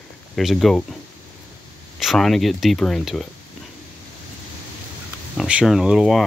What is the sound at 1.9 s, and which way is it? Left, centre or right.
Speech, centre.